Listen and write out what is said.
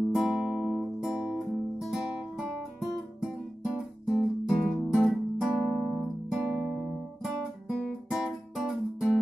(no speech)